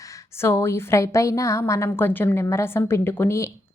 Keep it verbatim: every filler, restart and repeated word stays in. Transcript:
So ఈ fry పైన మనం కొంచెం నిమ్మరసం పిండుకుని.